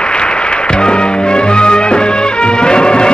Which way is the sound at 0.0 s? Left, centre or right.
Left.